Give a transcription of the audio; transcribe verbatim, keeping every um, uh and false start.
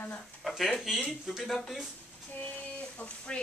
Okay, he, repeat that please. He afraid.